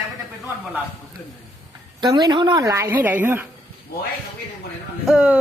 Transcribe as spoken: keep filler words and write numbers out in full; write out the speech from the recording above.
มันจะเป็นนอนบ่หลับเมื่อคืนเลย กลางเว้นเฮานอนหลายให้ไดเฮ้อ โอ้ยเขาเว้นยังบ่ได้นอนเลย เออ.